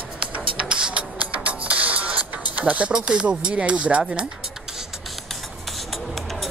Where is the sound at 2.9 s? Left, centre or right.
Centre.